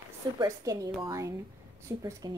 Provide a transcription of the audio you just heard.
Super skinny line. Super skinny.